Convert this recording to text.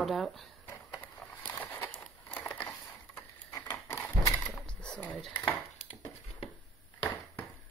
Out. That to the side.